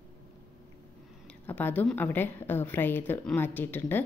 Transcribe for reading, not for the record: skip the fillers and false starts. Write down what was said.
അപ്പോൾ അതും അവിടെ ഫ്രൈ ചെയ്ത് മാറ്റിയിട്ടുണ്ട്.